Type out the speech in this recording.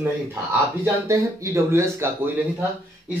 नहीं था। आप भी जानते हैं EWS का कोई नहीं था।